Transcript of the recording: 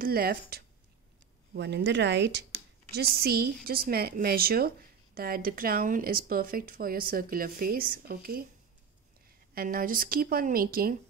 The left, one in the right. Just see, just measure that the crown is perfect for your circular face. Okay, and now just keep on making.